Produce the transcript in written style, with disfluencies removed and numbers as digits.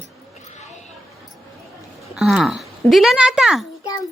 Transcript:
हा, दिलं ना आता.